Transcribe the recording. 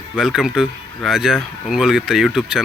Welcome to Raja Ongole గిత్త YouTube channel.